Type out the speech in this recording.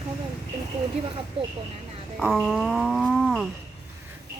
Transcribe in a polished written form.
เพราะมันเป็นปูนที่ว่าเขาโปะโปะหนาๆเลย อ๋อ